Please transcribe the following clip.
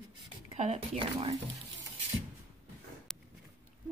Cut up here more.